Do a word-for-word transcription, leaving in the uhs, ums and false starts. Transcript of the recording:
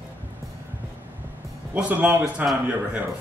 What's the longest time you ever held a